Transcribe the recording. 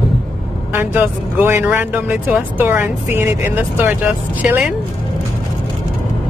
And just going randomly to a store and seeing it in the store, just chilling.